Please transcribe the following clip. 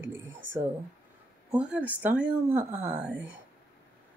So, oh, I got a sty on my eye.